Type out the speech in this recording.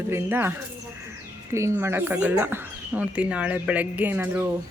ಅದರಿಂದ ಕ್ಲೀನ್ ಮಾಡೋಕ್ಕಾಗಲ್ಲ. ನೋಡ್ತೀನಿ, ನಾಳೆ ಬೆಳಗ್ಗೆ ಏನಾದರೂ.